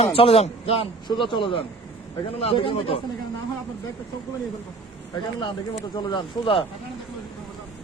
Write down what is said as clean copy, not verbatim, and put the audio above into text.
চলে যান। যান, সোজা চলে যান। এখানে না দেখে মতো, এখানে না হয় আপনার ব্যাগটা সবগুলো নিয়ে ফেলবো। এখানে না দেখে মতো চলে যান সোজা।